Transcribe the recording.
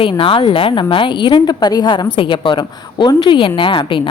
நாளில் நம்ம 2 பரிகாரம் செய்ய போகிறோம். ஒன்று என்ன அப்படின்னா,